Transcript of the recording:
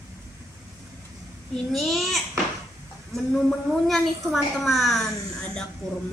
Ini menu-menunya nih teman-teman. Ada kurma.